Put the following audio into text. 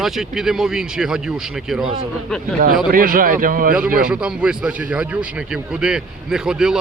Значить, підемо в інші гадюшники разом. Да, приїжджайте, ми вас ждем. Я думаю, що там вистачить гадюшників, куди не ходила.